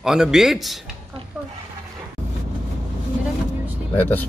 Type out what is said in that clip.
On the beach? Let us.